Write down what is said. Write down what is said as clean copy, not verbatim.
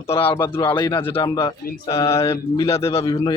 তারা আলবাদরু আলাইনা, যেটা আমরা মিলাদে বা বিভিন্ন।